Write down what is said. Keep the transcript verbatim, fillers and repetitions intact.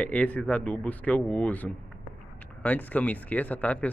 Esses adubos que eu uso. Antes que eu me esqueça, tá, pessoal?